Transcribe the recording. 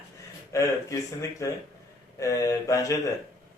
Evet, kesinlikle. Bence de.